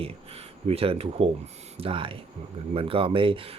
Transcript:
Return to Home ได้ มันก็ไม่